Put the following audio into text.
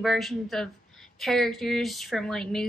Versions of characters from like